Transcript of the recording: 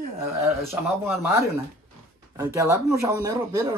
Chamavam armário, né? Naquela época não chamavam nem roupeiro, era